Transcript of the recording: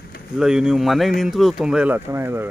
ಇಲ್ಲ, ಇವು ನೀವು ಮನೆಗೆ ನಿಂತರೂ ತೊಂದರೆ ಇಲ್ಲ, ಚೆನ್ನಾಗಿದ್ದಾವೆ.